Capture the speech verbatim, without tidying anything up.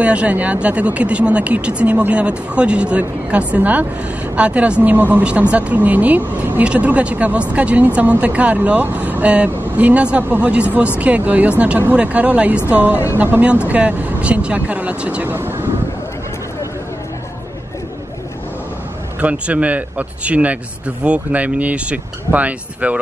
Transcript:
Skojarzenia, dlatego kiedyś Monakijczycy nie mogli nawet wchodzić do kasyna, a teraz nie mogą być tam zatrudnieni. I jeszcze druga ciekawostka, dzielnica Monte Carlo, e, jej nazwa pochodzi z włoskiego i oznacza górę Karola, jest to na pamiątkę księcia Karola trzeciego. Kończymy odcinek z dwóch najmniejszych państw w Europie.